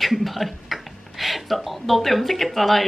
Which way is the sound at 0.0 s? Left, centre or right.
Centre.